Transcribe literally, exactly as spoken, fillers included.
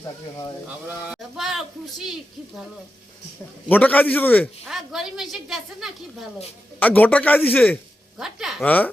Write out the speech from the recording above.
বড় খুশি, কি ভালো। ঘরটা কাজ দিছে তোকে? আর গরিব মানুষের যাচ্ছে না, কি ভালো। আর ঘরটা কাজ দিছে? ঘরটা। হ্যাঁ।